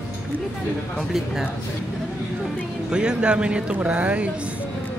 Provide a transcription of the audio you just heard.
Complete na. Uy, ang dami nitong rice.